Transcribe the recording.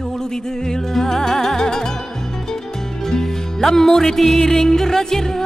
Lu videla, l'amore ti ringrazierà.